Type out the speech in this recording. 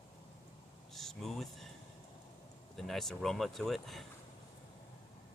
Smooth, with a nice aroma to it.